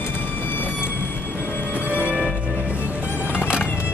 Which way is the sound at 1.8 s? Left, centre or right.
Right.